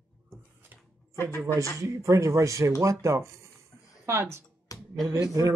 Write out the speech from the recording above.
Friends of Righteous say, what the Fudge. They never.